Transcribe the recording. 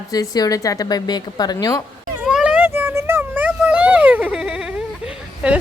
ചേച്ചിയോട് Tata bye bye ഒക്കെ പറഞ്ഞു. മോളെ, ഞാൻ നിന്റെ അമ്മയെ മോളെ.